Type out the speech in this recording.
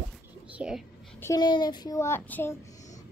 Here. Tune in if you're watching.